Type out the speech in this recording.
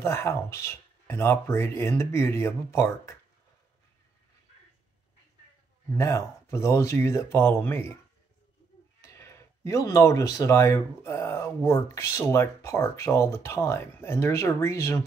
The house and operate in the beauty of a park. Now, for those of you that follow me, you'll notice that I work select parks all the time, and there's a reason.